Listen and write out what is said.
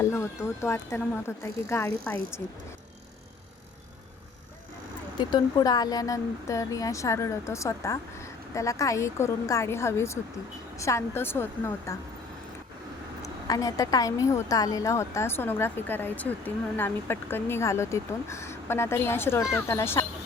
होतो. तो आत्याला म्हणत होता की गाडी पाहिजे. तिथून पुढं आल्यानंतर रियांश रडतच होता. त्याला काही करून गाडी हवीच होती, शांतच होत नव्हता. आणि आता टाईमही होत आलेला होता, सोनोग्राफी करायची होती म्हणून आम्ही पटकन निघालो तिथून. पण आता रियांश रडतोय, त्याला.